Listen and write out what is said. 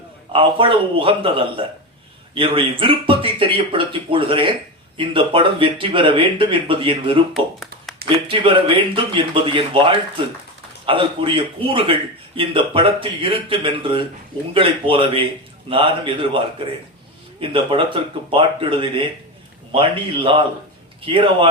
அவ்வளவு உகந்ததல்ல. என்னுடைய விருப்பத்தை தெரியப்படுத்திக் கொள்கிறேன். இந்த படம் வெற்றி பெற வேண்டும் என்பது என் விருப்பம், வெற்றி பெற வேண்டும் என்பது என் வாழ்த்து. அதற்குரிய கூறுகள் இந்த படத்தில் இருக்கும் என்று உங்களைப் போலவே நானும் எதிர்பார்க்கிறேன். இந்த படத்திற்கு பாட்டு எழுதினேன் மணி லால் கீரவா.